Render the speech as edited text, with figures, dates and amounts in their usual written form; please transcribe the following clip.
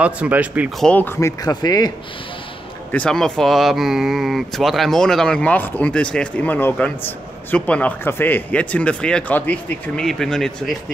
Zum Beispiel Coke mit Kaffee. Das haben wir vor 2, 3 Monaten einmal gemacht und das riecht immer noch ganz super nach Kaffee. Jetzt in der Früh, gerade wichtig für mich, ich bin noch nicht so richtig.